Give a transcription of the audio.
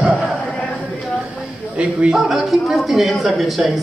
E quindi... Ma che impertinenza che c'è in